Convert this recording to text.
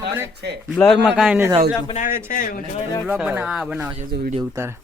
બ્લરમાં કાંઈ નથી આવતું. બનાવે છે. બ્લોગ આ બનાવે છે, જો વિડીયો ઉતારે.